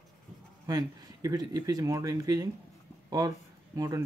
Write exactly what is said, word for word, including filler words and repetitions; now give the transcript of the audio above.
When if it if it is monotone increasing or monotone.